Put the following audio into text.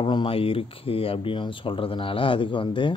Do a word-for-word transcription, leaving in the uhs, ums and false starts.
ப்ராப்ளமாக இருக்குது அப்படின்னு வந்து சொல்கிறதுனால அதுக்கு வந்து.